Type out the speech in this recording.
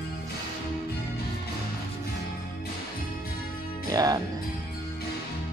Yan.